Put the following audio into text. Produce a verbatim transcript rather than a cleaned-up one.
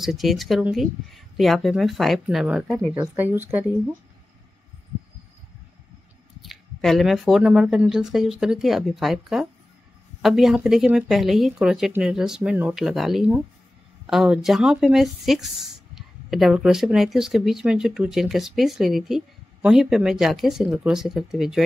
उसे चेंज करूँगी। तो यहाँ पे मैं फाइव नंबर का नीडल्स का यूज़ कर रही हूँ। पहले मैं फोर नंबर का नीडल्स का यूज़ कर रही थी, अभी फाइव का। अब यहाँ पे देखिए मैं पहले ही क्रोचेट नीडल्स में नोट लगा ली हूँ और जहाँ पे मैं six double crochet बनाई थी उसके बीच में जो टू चेन का स्पेस ले रही थी वहीं पे मैं जाके सिंगल क्रोशे करते हुए ज्वाइन।